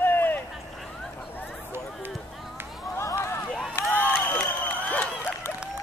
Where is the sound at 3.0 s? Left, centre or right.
Left.